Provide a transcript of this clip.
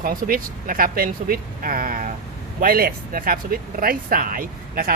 ของสวิตช์นะครับเป็นสวิตช์ wireless นะครับสวิตช์ไร้สายนะครับ